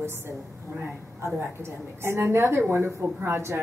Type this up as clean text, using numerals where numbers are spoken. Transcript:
And other academics. And another wonderful project.